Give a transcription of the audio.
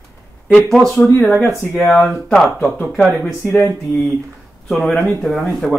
E posso dire, ragazzi, che al tatto, a toccare questi denti, sono veramente veramente qualcosa.